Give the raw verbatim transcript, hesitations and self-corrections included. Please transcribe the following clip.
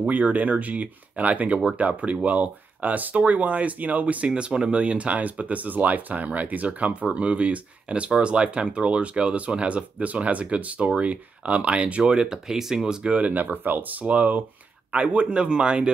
Weird energy, and I think it worked out pretty well. Uh, story-wise, you know, we've seen this one a million times, but this is Lifetime, right? These are comfort movies, and as far as Lifetime thrillers go, this one has a this one has a good story. Um, I enjoyed it. The pacing was good. It never felt slow. I wouldn't have minded.